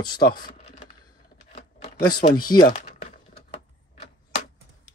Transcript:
Stuff. This one here.